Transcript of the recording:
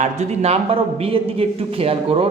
আর যদি number of B এর দিকে একটু খেয়াল করো।